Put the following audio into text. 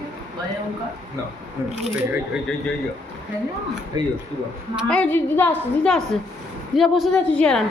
না, এই এই এই এই এই এই এই দিদা আসছে, দিদা আসছে, দিদা বসে যাচ্ছে, চেয়ার আন।